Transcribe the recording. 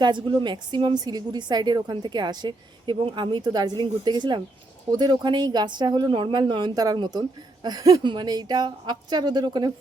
গাছগুলো ম্যাক্সিমাম শিলিগুড়ি সাইডের ওখান থেকে আসে। এবং আমি তো দার্জিলিং ঘুরতে গেছিলাম, ওদের ওখানে এই গাছটা হলো নর্মাল নয়নতারার মতন, মানে এটা আকচার ওদের ওখানে।